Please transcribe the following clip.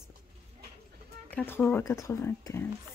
4.95.